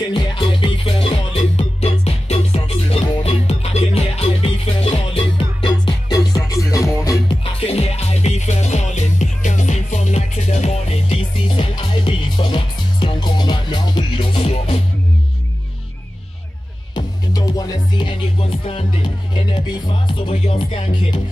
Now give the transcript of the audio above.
Can hear Ibiza calling. I can hear Ibiza calling. I can hear Ibiza calling. Dancing from night to the morning. DC tell Ibiza rocks. Skank all night now, we don't stop. Don't wanna see anyone standing in a beefer, so you're skanking.